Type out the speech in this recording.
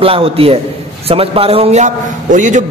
होती है, समझ पा रहे होंगे आप। और ये जो